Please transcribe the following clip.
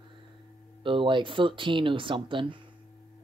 Or like 13 or something.